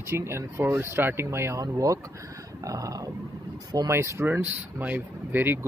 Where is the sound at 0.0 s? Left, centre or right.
Right.